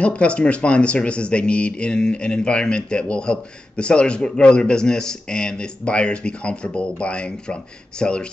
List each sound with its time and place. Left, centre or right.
0.0 s speech: left